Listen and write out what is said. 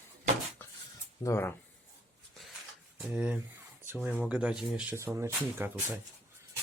Dobra. W sumie mogę dać im jeszcze słonecznika tutaj.